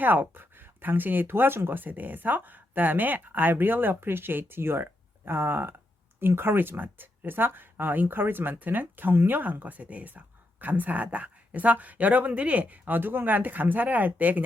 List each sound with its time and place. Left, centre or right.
0.0 s speech: right
1.8 s speech: right
6.8 s speech: right
7.3 s speech: right
13.0 s speech: right